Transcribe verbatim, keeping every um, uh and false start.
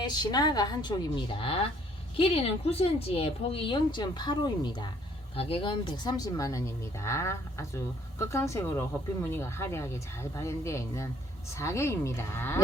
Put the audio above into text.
신화가 한 촉입니다. 길이는 구 센티미터에 폭이 영 점 팔오입니다. 가격은 백삼십만 원입니다. 아주 극강색으로 호피 무늬가 화려하게 잘 발현되어 있는 사계입니다.